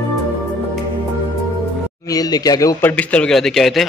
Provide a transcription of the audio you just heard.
ये लेके आ गए ऊपर, बिस्तर वगैरह दे के आए थे।